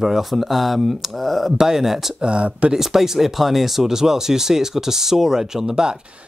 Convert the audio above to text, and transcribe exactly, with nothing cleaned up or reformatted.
Very often, um, uh, bayonet, uh, but it's basically a pioneer sword as well. So you see it's got a saw edge on the back.